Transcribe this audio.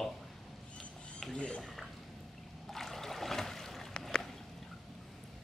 すげえ。